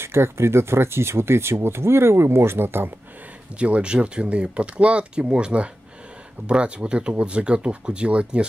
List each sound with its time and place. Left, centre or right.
0.0 s speech: right
3.5 s speech: centre